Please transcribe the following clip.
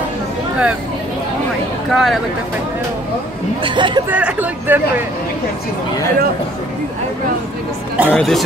But oh my god, I look different. I look different. I don't. These eyebrows are disgusting. All right, this